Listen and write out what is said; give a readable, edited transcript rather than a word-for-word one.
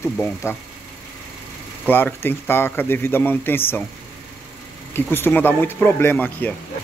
Bom, tá? Claro que tem que estar com a devida manutenção. Que costuma dar muito problema aqui, ó.